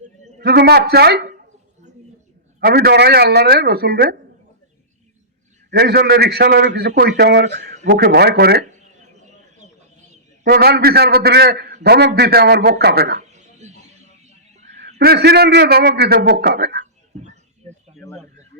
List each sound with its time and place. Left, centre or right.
0.3 s a man's voice: right
2.6 s a man's voice: right
5.7 s a man's voice: right
10.4 s a man's voice: right
13.3 s chicken: right
14.7 s a man's voice: right